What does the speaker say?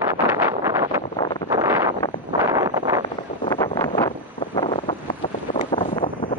(no speech)